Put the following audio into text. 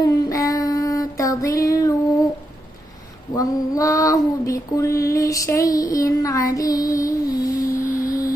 أن تضلوا والله بكل شيء عليم.